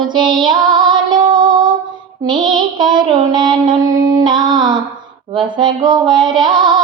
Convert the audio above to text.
జయాలు నీ కరుణనున్నా వసగువరా.